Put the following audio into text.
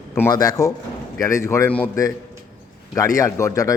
তোমরা দেখো গ্যারেজ ঘরের মধ্যে গাড়ি, আর দরজাটা।